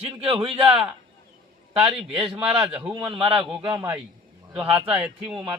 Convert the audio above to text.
કે હુઈ જા, તારી ભેંસ મારા જહુમન મારા ગોગામાં આવી તો હાચા એથી હું.